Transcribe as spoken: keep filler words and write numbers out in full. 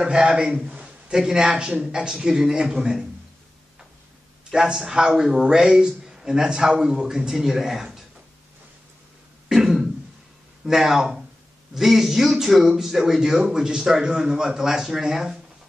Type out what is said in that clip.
Of having, taking action, executing, and implementing. That's how we were raised, and that's how we will continue to act. Now, these YouTubes that we do, we just started doing, what, the last year and a half?